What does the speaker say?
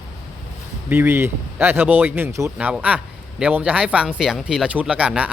BV ได้เทอร์โบอีก 1 ชุดนะครับผมอ่ะเดี๋ยวผมจะให้ฟังเสียงทีละชุดแล้วกันนะ